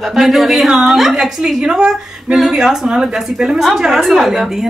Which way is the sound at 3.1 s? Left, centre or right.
Centre.